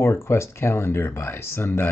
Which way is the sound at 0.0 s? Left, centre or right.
Left.